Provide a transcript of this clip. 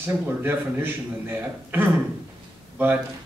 Simpler definition than that, but